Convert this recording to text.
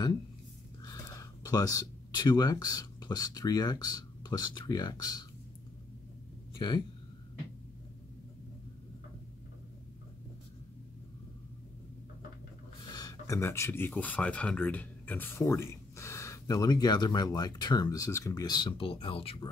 Plus 2x plus 3x plus 3x. Okay? And that should equal 540. Now let me gather my like terms. This is going to be a simple algebra.